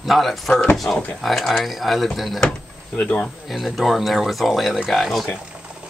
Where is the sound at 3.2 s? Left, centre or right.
Centre.